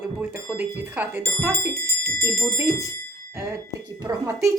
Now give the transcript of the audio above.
Ви будете ходити від хати до хати і будить такі прагматичні.